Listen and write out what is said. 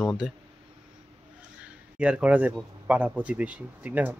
মধ্যে। কি আর করা যাবো, পাড়া প্রতিবেশী, ঠিক না?